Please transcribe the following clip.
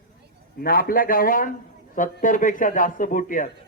ना आपल्या गावात 70 पेक्षा जास्त बोटी आहेत.